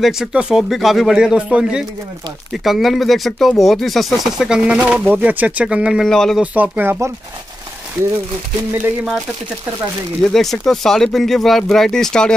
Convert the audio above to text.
देख सकते हो शॉप भी काफी बढ़िया दोस्तों इनकी। ये कंगन भी देख सकते हो, बहुत ही सस्ते सस्ते कंगन है और बहुत ही अच्छे अच्छे कंगन मिलने वाले दोस्तों आपको यहाँ पर। ये पिन मिलेगी मात्र 75 पैसे की। ये देख सकते हो साड़ी पिन की वैरायटी स्टार्ट।